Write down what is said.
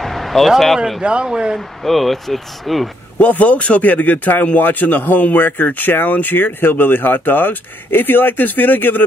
Oh, it's happening. Downwind. Oh, it's ooh. Well, folks, hope you had a good time watching the Homewrecker Challenge here at Hillbilly Hot Dogs. If you like this video, give it a